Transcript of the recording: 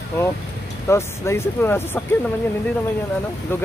Oh. Tapos naisip ko, nasa sasakyan naman yun, hindi naman yan ano, lugar.